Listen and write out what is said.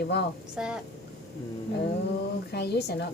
บ่ แซ่บ เออใครอยู่ซะเนาะ